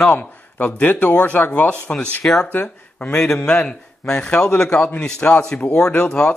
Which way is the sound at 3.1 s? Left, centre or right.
Centre.